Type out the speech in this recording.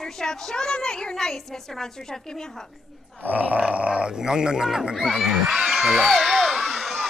Chef. Show them that you're nice, Mr. Monster Chef. Give me a hug. No, no, no, no, no, no, no.